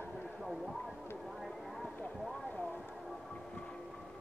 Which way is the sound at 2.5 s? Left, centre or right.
Left.